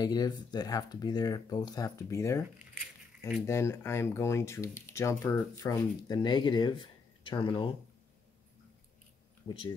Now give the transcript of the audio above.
Negative that have to be there, both have to be there. And then I'm going to jumper from the negative terminal, which is